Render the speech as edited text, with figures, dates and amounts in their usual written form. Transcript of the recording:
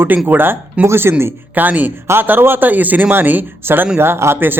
Shooting కూడా ముగిసింది. కానీ ఆ తర్వాత ఈ సినిమాని సడన్గా ఆపేశారు.